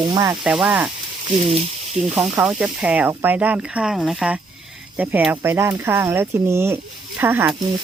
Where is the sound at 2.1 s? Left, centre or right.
Centre.